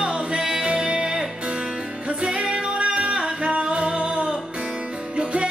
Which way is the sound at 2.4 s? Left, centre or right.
Right.